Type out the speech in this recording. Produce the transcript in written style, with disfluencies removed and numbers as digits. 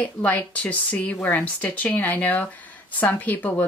I like to see where I'm stitching. I know some people will